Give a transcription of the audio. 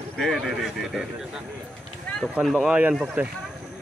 De, de, de, de, de. Dokan bang·a ian pakde.